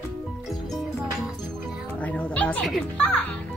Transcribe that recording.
Because we threw the last one out. I know the last one.